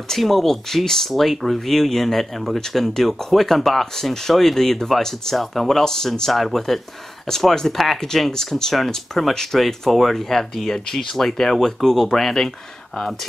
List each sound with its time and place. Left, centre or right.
0.1 s speech: centre